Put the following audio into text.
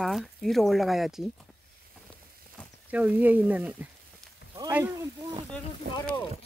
위로 올라가야지. 저 위에 있는. 아, 이런 모르고 내려오지 말어.